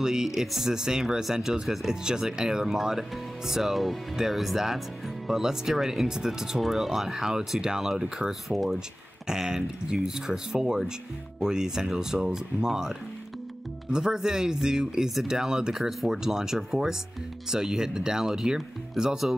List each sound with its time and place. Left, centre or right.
0.0 s speech: centre
13.9 s speech: centre